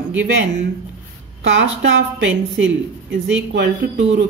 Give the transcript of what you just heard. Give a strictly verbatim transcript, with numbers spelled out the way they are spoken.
Given cost of pencil is equal to two.